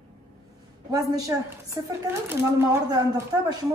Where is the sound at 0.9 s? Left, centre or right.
Centre.